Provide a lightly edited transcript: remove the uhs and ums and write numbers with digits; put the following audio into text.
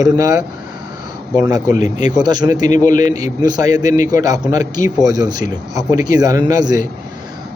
ঘটনা বর্ণনা করলেন। এই কথা শুনে তিনি বললেন, ইবনু সাইয়াদের নিকট আপনার কি প্রয়োজন ছিল? আপনি কি জানেন না যে